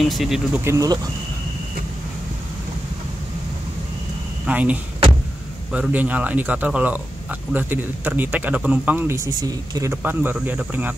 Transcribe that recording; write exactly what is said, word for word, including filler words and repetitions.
Mesti didudukin dulu. Nah, ini baru dia nyala indikator. Kalau udah terdetek ada penumpang di sisi kiri depan, baru dia ada peringatan.